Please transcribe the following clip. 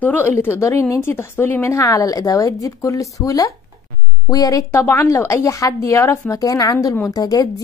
الطرق اللي تقدري ان انتي تحصلي منها على الأدوات دي بكل سهولة. ويا ريت طبعا لو اي حد يعرف مكان عنده المنتجات دي.